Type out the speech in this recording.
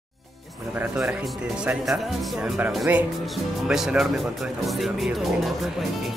Bueno, para toda la gente de Salta, y también para Memé, un beso enorme con toda esta voz de dormido que tengo.